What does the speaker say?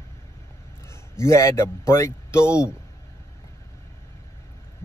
You had to break through.